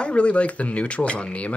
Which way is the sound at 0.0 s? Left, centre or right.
Centre.